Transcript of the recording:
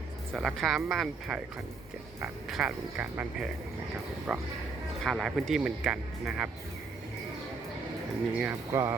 สารคามบ้านไผ่ขอนแก่นปากคาดบึงกาฬบ้านแพงนะครับผมก็ ผ่านหลายพื้นที่เหมือนกันนะครับ อันนี้ครับก็